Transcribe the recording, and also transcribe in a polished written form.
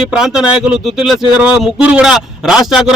ప్రాంత నాయకులు దుద్దిళ్ల శ్రీధర్ ముగ్గురు కూడా రాష్ట్ర.